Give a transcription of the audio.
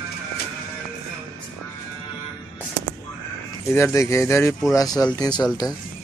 इधर देखिए, इधर भी पूरा सल्ट ही सल्ट है।